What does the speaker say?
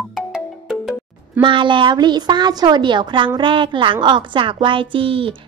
มาแล้วลิซ่าโชว์เดี่ยวครั้งแรกหลังออกจาก YG.